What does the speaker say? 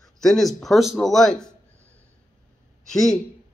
Within his personal life, he